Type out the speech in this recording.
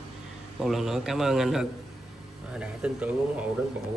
Một lần nữa cảm ơn anh Hưng đã tin tưởng ủng hộ đến bộ.